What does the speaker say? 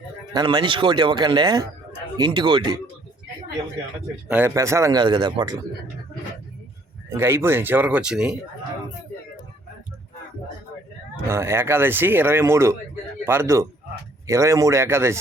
నన్ను మనిషికి ఒకటి ఇవ్వకండి, ఇంటికి ఒకటి. అదే ప్రసాదం కాదు కదా పొట్లం. ఇంకా అయిపోయింది, చివరికి వచ్చింది. ఏకాదశి 23 పర్దు 23 ఏకాదశి.